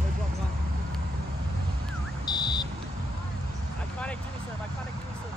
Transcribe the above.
Iconic Jimmy serve, iconic Jimmy serve.